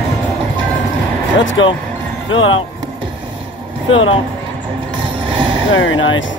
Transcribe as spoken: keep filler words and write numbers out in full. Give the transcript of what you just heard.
Let's go. Fill it out. Fill it out. Very nice.